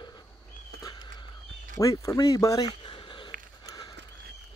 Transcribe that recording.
Wait for me, buddy.